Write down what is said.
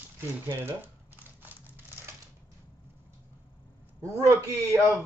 Team Canada. Rookie of